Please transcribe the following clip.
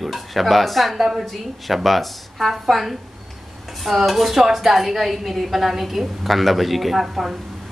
शाबाश। कांदा भजी। शाबाश। Have fun. वो शॉर्ट्स डालेगा ही मेरे बनाने के। कांदा भजी के। Have fun.